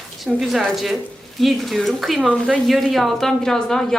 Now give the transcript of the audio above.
Şimdi güzelce yediriyorum. Kıymam da yarı yağdan biraz daha yağ.